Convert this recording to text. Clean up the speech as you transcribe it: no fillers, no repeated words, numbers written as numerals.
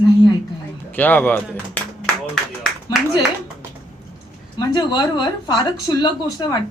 नाही ऐकायला. क्या बात है. म्हणजे वर वर फारच क्षुल्लक गोष्ट वाटते.